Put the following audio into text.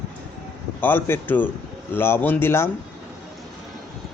অল্প একটু লবণ দিলাম।